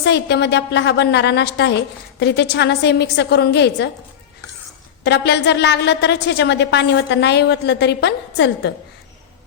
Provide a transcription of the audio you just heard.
साहित्यामध्ये आपला हा बनणारा नाश्ता आहे. तर इथे छान असं हे मिक्स करून घ्यायचं. तर आपल्याला जर लागलं तरच ह्याच्यामध्ये पाणी होतं, नाही ओतलं तरी पण चालतं.